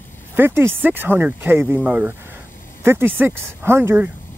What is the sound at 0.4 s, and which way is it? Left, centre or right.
Speech, right.